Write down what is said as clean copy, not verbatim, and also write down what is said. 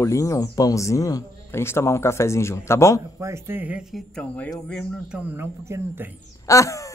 Bolinho, um pãozinho, pra gente tomar um cafezinho junto, tá bom? Rapaz, tem gente que toma. Eu mesmo não tomo não, porque não tem.